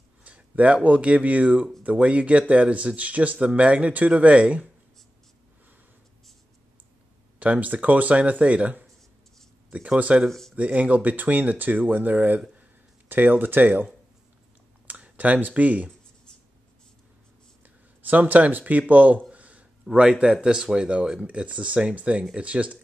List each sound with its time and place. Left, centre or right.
0.2 s a sound: right
0.8 s speech: right
7.3 s speech: right
10.2 s speech: centre
10.5 s speech: right
14.9 s speech: right
18.0 s speech: right
19.3 s a sound: right
19.9 s speech: right